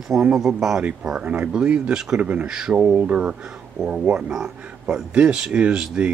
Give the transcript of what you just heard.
Form of a body part, and I believe this could have been a shoulder or whatnot, but this is the